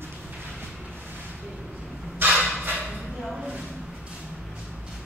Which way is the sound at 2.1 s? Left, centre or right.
Right.